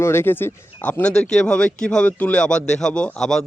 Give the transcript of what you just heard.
রেখেছি। আপনাদেরকে এভাবে কিভাবে তুলে আবার দেখাবো, আবার।